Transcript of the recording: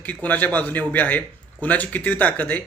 की कुणाच्या बाजूने उभी आहे, कुणाची किती ताकद आहे.